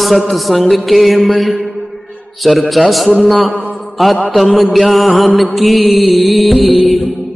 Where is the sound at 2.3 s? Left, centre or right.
Centre.